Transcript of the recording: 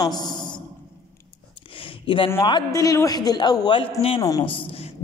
إذا معدل الوحدة الأول 2.5.